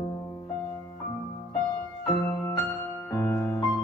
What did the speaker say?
(no speech)